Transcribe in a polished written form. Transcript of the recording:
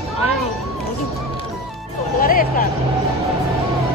Lugares.